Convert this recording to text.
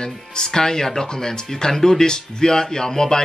Scan your documents. You can do this via your mobile.